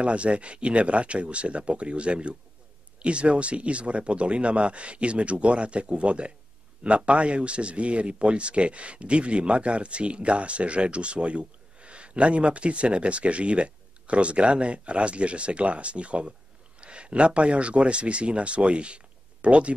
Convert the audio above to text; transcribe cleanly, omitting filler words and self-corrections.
Prelaze i ne vraćaju se da pokriju zemlju. Izveo si izvore po dolinama, između gora teku vode. Napajaju se zvijeri poljske, divlji magarci gase žeđu svoju. Na njima ptice nebeske žive, kroz grane razliježe se glas njihov. Napajaš gore s visina svojih, plodima.